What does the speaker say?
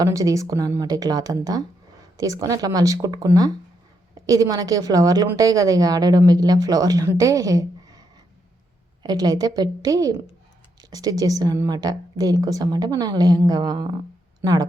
నుంచి తీసుకున్నాను అనమాట. ఈ క్లాత్ అంతా తీసుకొని అట్లా మలిచి కుట్టుకున్నా. ఇది మనకి ఫ్లవర్లు ఉంటాయి కదా, ఇక ఆడడం మిగిలిన ఫ్లవర్లు ఉంటే ఎట్లయితే పెట్టి స్టిచ్ చేస్తున్నాను అనమాట. దేనికోసం అంటే మన లెహంగా నాడ.